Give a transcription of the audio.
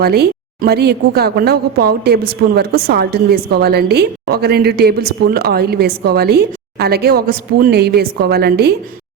మరీ ఎక్కువ కాకుండా ఒక పావు టేబుల్ స్పూన్ వరకు సాల్ట్ని వేసుకోవాలండి. ఒక 2 టేబుల్ స్పూన్లు ఆయిల్ వేసుకోవాలి. అలాగే ఒక స్పూన్ నెయ్యి వేసుకోవాలండి.